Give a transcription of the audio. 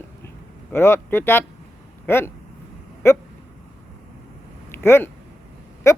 กระโดดจุดจัด ขึ้น อึบ ขึ้น อึบ